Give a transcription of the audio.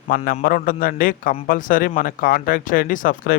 మన నెంబర్ ఉంటుందండి. కంపల్సరీ మనకు కాంటాక్ట్ చేయండి, సబ్స్క్రైబ్.